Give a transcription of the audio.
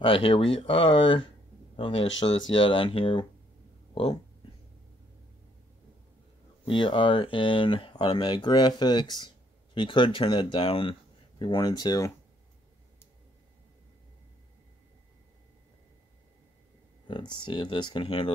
Alright, here we are. I don't think I showed this yet on here. Whoa. We are in automatic graphics. We could turn that down if we wanted to. Let's see if this can handle